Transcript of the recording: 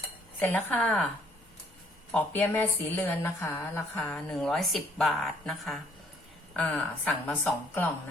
เสร็จแล้วค่ะ ปอเปี๊ยะแม่ศรีเรือนนะคะ ราคา110 บาทนะคะ สั่งมา2กล่อง